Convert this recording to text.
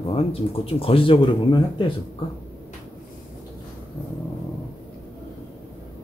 건 좀 거시적으로 보면 확대해서 볼까?